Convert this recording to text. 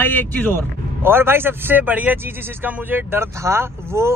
भाई एक चीज और भाई सबसे बढ़िया चीज जिसका मुझे डर था वो।